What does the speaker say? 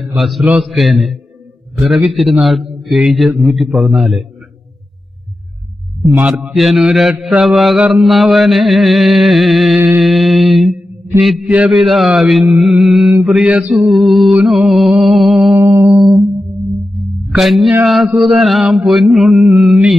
ബസ്ലോസ്കേന്. പിറവിത്തിരുനാൾ, page 114. മർത്യനു രക്ഷ പകർന്നവനെ നിത്യപിതാവിൻ പ്രിയസൂനോ കന്യാസുതനാം പൊന്നുണ്ണി.